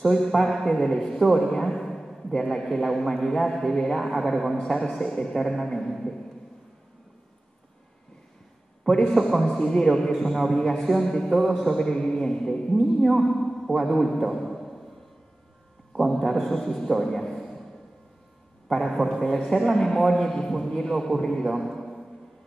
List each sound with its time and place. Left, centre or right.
0.0 s a man's voice: centre
8.8 s a man's voice: centre
9.3 s a man's voice: centre
15.9 s a man's voice: centre
18.7 s a man's voice: centre